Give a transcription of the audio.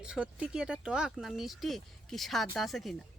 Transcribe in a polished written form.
সত্যি কি এটা টক না মিষ্টি, কি স্বাদ আছে কিনা।